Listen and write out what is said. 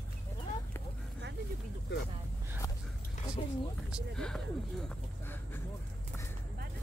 Paano nyo binuksan?